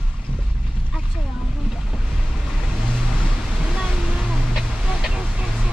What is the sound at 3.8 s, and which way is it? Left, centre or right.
Vehicle, centre.